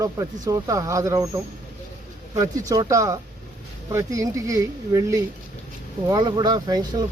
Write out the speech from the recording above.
ప్రతి చోట హాజరవటం, ప్రతి చోట ప్రతి ఇంటికి వెళ్ళి వాళ్ళు కూడా పెన్షన్లు.